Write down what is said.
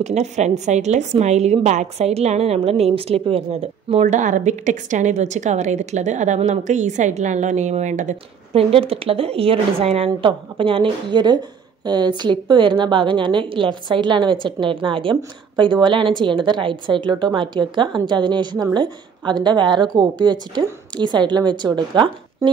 ബുക്കിന്റെ ഫ്രണ്ട് സൈഡിൽ സ്മൈലിയും ബാക്ക് സൈഡിലാണ് നമ്മൾ നെയിം സ്ലിപ്പ് വരുന്നത്. മോളുടെ അറബിക് ടെക്സ്റ്റാണ് ഇത് വെച്ച് കവർ ചെയ്തിട്ടുള്ളത്. അതാകുമ്പോൾ നമുക്ക് ഈ സൈഡിലാണല്ലോ നെയിം വേണ്ടത്. പ്രിന്റ് എടുത്തിട്ടുള്ളത് ഈ ഒരു ഡിസൈനാണ് കേട്ടോ. അപ്പോൾ ഞാൻ ഈ ഒരു സ്ലിപ്പ് വരുന്ന ഭാഗം ഞാൻ ലെഫ്റ്റ് സൈഡിലാണ് വെച്ചിട്ടുണ്ടായിരുന്നത് ആദ്യം. അപ്പോൾ ഇതുപോലെയാണ് ചെയ്യേണ്ടത്. റൈറ്റ് സൈഡിലോട്ട് മാറ്റി വെക്കുക. എന്നിട്ട് അതിനുശേഷം നമ്മൾ അതിന്റെ വേറെ കോപ്പി വെച്ചിട്ട് ഈ സൈഡിലും വെച്ച് കൊടുക്കുക. ഇനി